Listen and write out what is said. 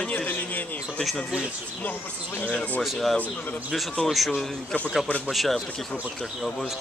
Фактично дві. Ось, а більше того, що КПК передбачає в таких випадках обов'язково.